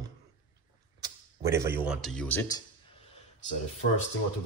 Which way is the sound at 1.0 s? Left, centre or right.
Centre.